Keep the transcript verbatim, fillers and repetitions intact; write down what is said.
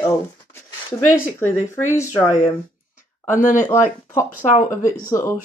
Oh, so basically they freeze dry them and then it like pops out of its little